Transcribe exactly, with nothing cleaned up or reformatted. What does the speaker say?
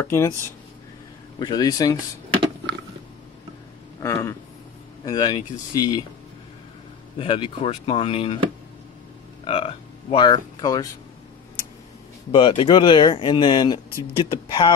Units, which are these things. Um, and then you can see they have the corresponding uh, wire colors. But they go to there, and then to get the power.